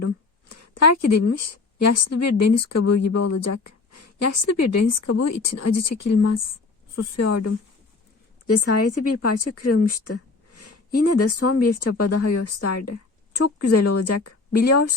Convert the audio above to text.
Terk edilmiş, yaşlı bir deniz kabuğu gibi olacak. Yaşlı bir deniz kabuğu için acı çekilmez. Susuyordum. Cesareti bir parça kırılmıştı. Yine de son bir çaba daha gösterdi. Çok güzel olacak. Biliyorsun.